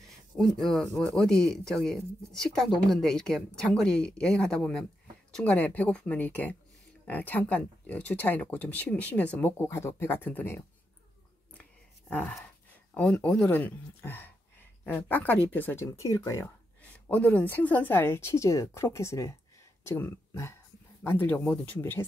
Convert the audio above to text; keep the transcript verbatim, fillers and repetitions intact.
어, 어디 저기 식당도 없는데 이렇게 장거리 여행하다 보면 중간에 배고프면 이렇게 잠깐 주차해 놓고 좀 쉬, 쉬면서 먹고 가도 배가 든든해요. 아, 오, 오늘은 아, 빵가루 입혀서 지금 튀길 거예요. 오늘은 생선살 치즈 크로켓을 지금 만들려고 모든 준비를 했어요.